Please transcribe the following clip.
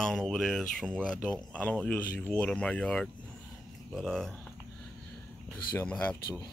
Over there is from where I don't usually water my yard, but you can see I'm gonna have to.